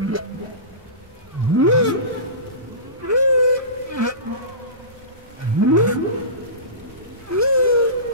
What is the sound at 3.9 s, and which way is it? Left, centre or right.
Insect, right.